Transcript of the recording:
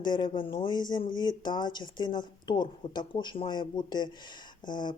Деревиної землі та частина торфу. Також має бути.